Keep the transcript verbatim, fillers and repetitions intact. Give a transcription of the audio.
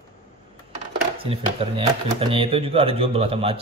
Sini filternya. Filternya itu juga ada juga bermacam-macam.